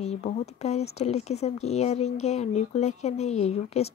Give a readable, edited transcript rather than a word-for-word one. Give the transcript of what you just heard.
ये बहुत ही प्यारी स्टाइलिश किस्म की इयर रिंग है और न्यू कलेक्शन है। ये यूके।